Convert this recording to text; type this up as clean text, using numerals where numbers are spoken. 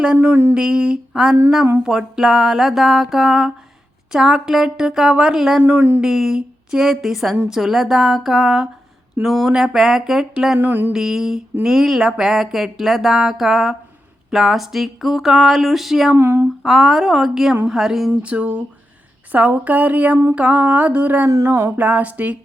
నుండి అన్నం పొట్లాల దాకా, చాక్లెట్ కవర్ల నుండి చేతి సంచుల దాకా, నూనె ప్యాకెట్ల నుండి నీళ్ళ ప్యాకెట్ల దాకా, ప్లాస్టిక్ కాలుష్యం ఆరోగ్యం హరించు సౌకర్యం కాదురన్నో ప్లాస్టిక్.